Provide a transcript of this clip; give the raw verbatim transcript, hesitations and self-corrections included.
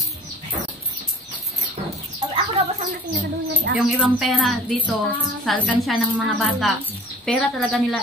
Ako daw ba sa natin nakadungan rin? Yung ibang pera dito, sa alkansya ng mga bata, pera talaga nila.